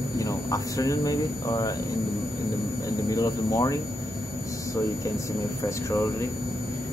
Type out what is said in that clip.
Afternoon maybe, or in the middle of the morning, so you can see my face clearly.